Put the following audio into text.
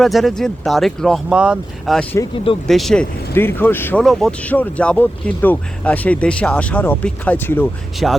জানেন যে তারেক রহমান সে কিন্তু দেশে দীর্ঘ 16 বৎসর যাবৎ কিন্তু সেই দেশে আসার অপেক্ষায় ছিল। সে।